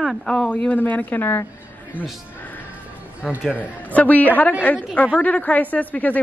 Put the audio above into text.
On? Oh, you and the mannequin are. I don't get it. So we had averted a crisis because they